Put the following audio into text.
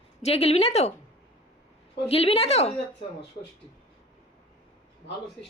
যে গিলবি না তো, গিলবি না তো? যাচ্ছে আমার ষষ্ঠী ভালো।